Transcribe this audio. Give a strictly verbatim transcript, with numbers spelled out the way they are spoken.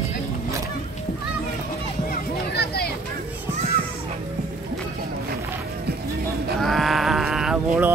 あー、おもろ。